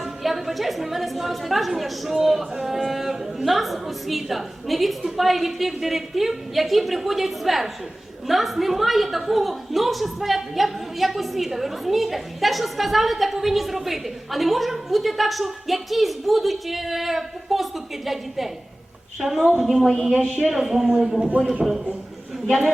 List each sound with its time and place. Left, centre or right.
0.0 s a woman's voice: centre
20.2 s speech: right
20.6 s speech: centre